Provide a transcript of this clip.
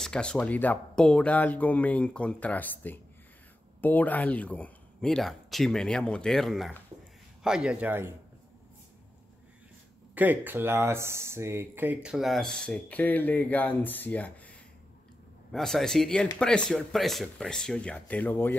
Casualidad, por algo me encontraste. Por algo. Mira, chimenea moderna. Ay, ay, ay. Qué clase, qué clase, qué elegancia. Me vas a decir, y el precio, el precio, el precio, ya te lo voy